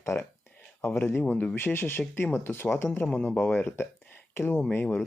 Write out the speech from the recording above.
ಅವರಲ್ಲಿ ಒಂದು ವಿಶೇಷ ಶಕ್ತಿ ಮತ್ತು ಸ್ವಾತಂತ್ರ್ಯ ಮನೋಭಾವ ಇರುತ್ತೆ. ಕೆಲವೊಮ್ಮೆ ಇವರು.